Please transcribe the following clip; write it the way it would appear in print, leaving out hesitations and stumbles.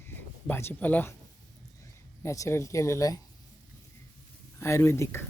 भाजीपाला नॅचरल केलेला आहे, आयुर्वेदिक.